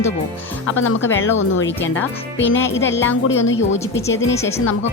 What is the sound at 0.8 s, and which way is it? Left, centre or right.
Speech, left.